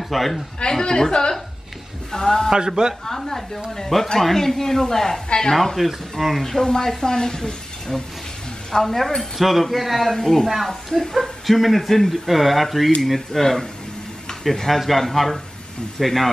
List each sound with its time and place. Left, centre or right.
0.1 s a man's voice: centre
0.6 s a man's voice: centre
2.5 s a man's voice: centre
3.1 s a woman's voice: centre
5.8 s a man's voice: centre
6.6 s a man's voice: centre
10.1 s a woman's voice: centre